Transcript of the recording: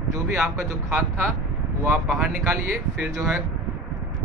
जो भी आपका जो खाद था वो आप बाहर निकालिए, फिर जो है।